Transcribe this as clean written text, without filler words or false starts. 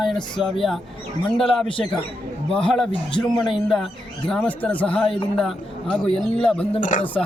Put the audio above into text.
ಸ್ವಾಮಿಯ ಮಂಡಲಾಭಿಷೇಕ ಬಹಳ ವಿಜೃಂಭಣೆಯಿಂದ ಗ್ರಾಮಸ್ಥರ ಸಹಾಯದಿಂದ ಹಾಗೂ ಎಲ್ಲ ಬಂಧು ಮಿತ್ರರ.